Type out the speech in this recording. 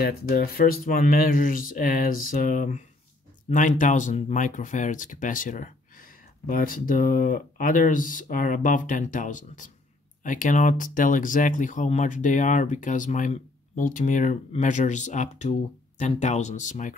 That the first one measures as 9,000 microfarads capacitor, but the others are above 10,000. I cannot tell exactly how much they are because my multimeter measures up to 10,000